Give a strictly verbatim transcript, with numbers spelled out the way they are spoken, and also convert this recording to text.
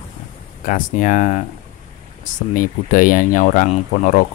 Khasnya seni budayanya orang Ponorogo.